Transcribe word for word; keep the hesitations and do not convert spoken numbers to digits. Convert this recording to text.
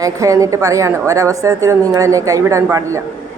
മേഘ എന്നിട്ട് പറയാണ്, ഒരവസരത്തിലും നിങ്ങളെന്നെ കൈവിടാൻ പാടില്ല.